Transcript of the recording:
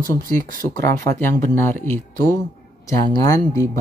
Konsumsi sukralfat yang benar itu jangan